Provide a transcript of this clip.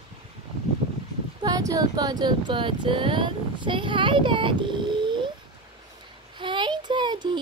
Puzzle, puzzle, puzzle. Say hi, Daddy. Hi, Daddy.